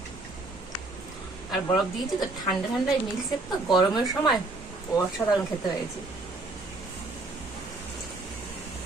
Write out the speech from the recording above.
আর বরফ দিয়েছি তো ঠান্ডা ঠান্ডা মিল্কশেক তো গরমের সময় অসাধারণ খেতে হয়েছে।